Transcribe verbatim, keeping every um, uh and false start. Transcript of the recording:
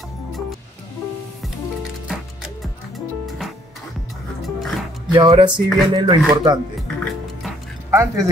Y ahora sí viene lo importante. Antes de